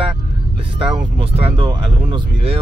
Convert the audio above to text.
Les estábamos mostrando algunos videos.